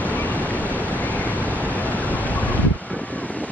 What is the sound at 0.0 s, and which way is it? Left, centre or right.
Vehicle, left.